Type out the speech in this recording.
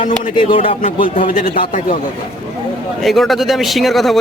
আনুমানিক এই গরুটা আপনাকে বলতে হবে যে এটা দাতা কি অদাতা। এই গরুটা যদি আমি সিংহের কথা।